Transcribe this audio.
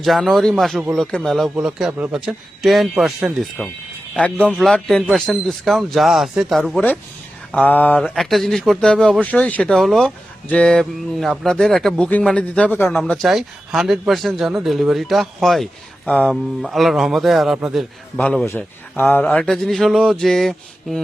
জানুয়ারি মাস উপলক্ষে, মেলা উপলক্ষে আপনারা পাচ্ছেন 10% ডিসকাউন্ট, একদম ফ্ল্যাট 10% ডিসকাউন্ট যা আছে তার উপরে। আর একটা জিনিস করতে হবে অবশ্যই, সেটা হলো যে আপনাদের একটা বুকিং মানি দিতে হবে, কারণ আমরা চাই 100% যেন ডেলিভারিটা হয় আল্লাহর রহমতে আর আপনাদের ভালোবাসায়। আর আরেকটা জিনিস হলো যে